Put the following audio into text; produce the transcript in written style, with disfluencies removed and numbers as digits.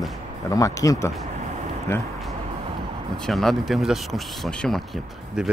Era uma quinta, né? Não tinha nada em termos dessas construções, tinha uma quinta.